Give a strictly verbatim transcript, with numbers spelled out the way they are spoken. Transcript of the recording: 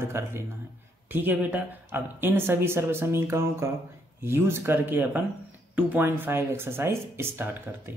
कर लेना है। ठीक है बेटा, अब इन सभी सर्वसमिकाओं का यूज करके अपन two point five exercise start करते हैं।